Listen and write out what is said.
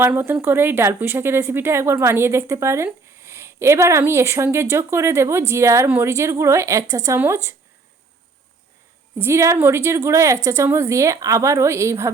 আমার মতন করে এই ডাল পুঁই শাকের রেসিপিটা একবার বানিয়ে দেখতে পারেন। এবার আমি এর সঙ্গে যোগ করে দেব জিরা আর মরিচের গুঁড়ো 1 চা চামচ। জিরা আর মরিচের গুঁড়ো 1 চা চামচ দিয়ে আবারও এইভাবে।